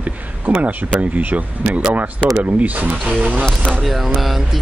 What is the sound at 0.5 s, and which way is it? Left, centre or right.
Speech, right.